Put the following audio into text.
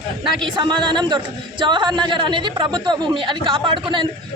నాకు ఈ సమాధానం దొరుకుతుంది. జవహర్ నగర్ అనేది ప్రభుత్వ భూమి, అది కాపాడుకునేందుకు.